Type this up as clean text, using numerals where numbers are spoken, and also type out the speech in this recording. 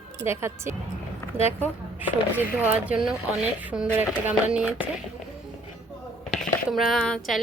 দেখাচ্ছি। দেখো সবজি ধোয়ার জন্য অনেক সুন্দর একটা গামলা নিয়েছে। তোমরা চাইলে।